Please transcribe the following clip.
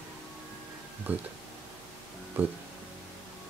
But.